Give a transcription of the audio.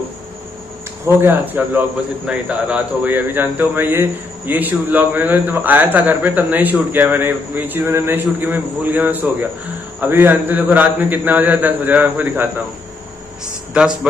हो गया आज का ब्लॉग, बस इतना ही था। रात हो गई अभी, जानते हो मैं ये शूट ब्लॉग मैंने जब आया था घर पे तब नहीं शूट किया मैंने, ये चीज मैंने नहीं शूट की, मैं भूल गया, मैं सो गया। अभी जानते हो देखो रात में कितना बजे, 10 बजे, मैं आपको दिखाता हूँ, 10।